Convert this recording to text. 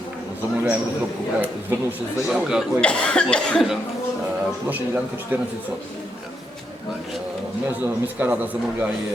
Замовляємо розробку проекту. Звернувся з заявою, якої Площа ділянки. Площа ділянки 14 соток. Міська рада замовляє.